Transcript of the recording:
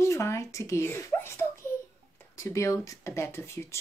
Try to give to build a better future.